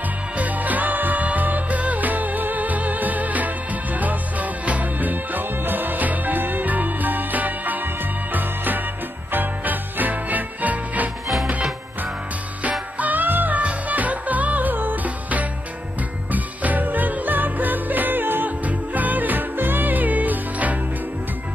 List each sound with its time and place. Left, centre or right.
0.4 s music: right
13.0 s music: right
13.6 s music: right
18.7 s music: right